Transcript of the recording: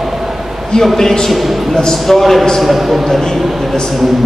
Io penso che la storia che si racconta lì deve essere un